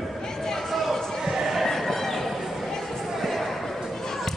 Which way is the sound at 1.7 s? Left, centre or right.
Centre.